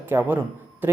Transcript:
टक्क्यावरून.